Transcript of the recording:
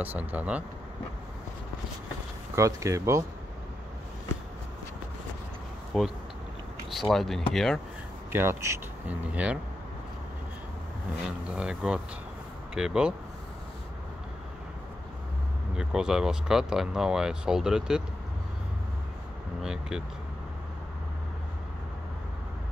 Antenna, cut cable, put slide in here, catched in here, and I got cable. Because I was cut, and now I soldered it, make it.